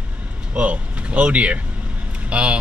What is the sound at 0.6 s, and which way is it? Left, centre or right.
Speech, right.